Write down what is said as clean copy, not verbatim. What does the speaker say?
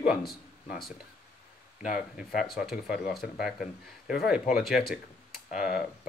Ones? And I said, no. In fact, so I took a photograph, sent it back, and they were very apologetic. But